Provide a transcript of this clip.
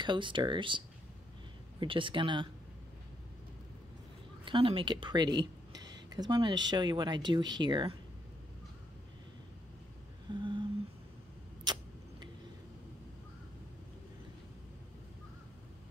Coasters. We're just gonna kind of make it pretty, because I'm going to show you what I do here.